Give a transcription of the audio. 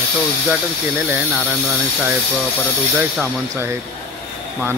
याचं उद्घाटन केलेलं आहे नारायण राणे साहेब, परत उदय सामंत साहेब.